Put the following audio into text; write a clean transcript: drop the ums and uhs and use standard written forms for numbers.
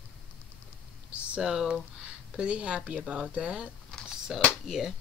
So pretty happy about that. So yeah.